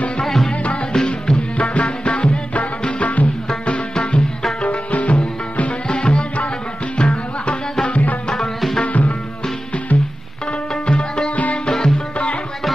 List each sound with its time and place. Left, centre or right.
0.2 s music: centre
1.3 s music: left
5.9 s music: left
7.9 s music: left
10.9 s music: left